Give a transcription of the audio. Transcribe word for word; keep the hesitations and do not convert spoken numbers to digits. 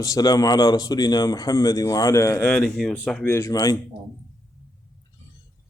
Selamu ala Resulina Muhammed ve ala alihi ve sahbihi ecmain.